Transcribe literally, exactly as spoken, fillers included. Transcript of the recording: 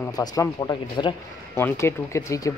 ஃபஸ்ட்லாம் போட்டால் கிட்டத்தட்ட one K two K three K.